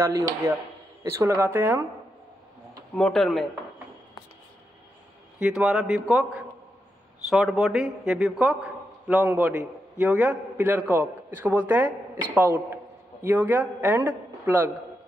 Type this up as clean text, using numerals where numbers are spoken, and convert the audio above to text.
जाली हो गया। इसको लगाते हैं हम मोटर में। ये तुम्हारा बीबकॉक शॉर्ट बॉडी, ये बीबकॉक लॉन्ग बॉडी। ये हो गया पिलर कॉक, इसको बोलते हैं स्पाउट। ये हो गया एंड प्लग।